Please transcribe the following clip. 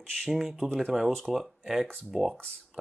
Time, tudo letra maiúscula, Xbox.